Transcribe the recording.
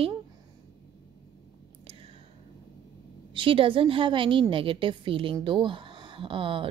She doesn't have any negative feeling though.